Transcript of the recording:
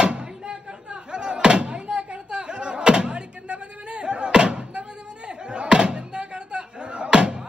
పైన కడతా, పైన కడతా, వాడి కింద పదివని, కింద పదివని, కింద కడతా.